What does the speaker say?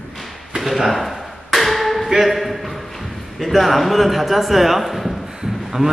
됐다. 끝. 일단 안무는 다 짰어요. 안무.